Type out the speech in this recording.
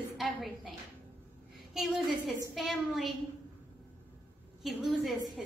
Everything. He loses his family. He loses his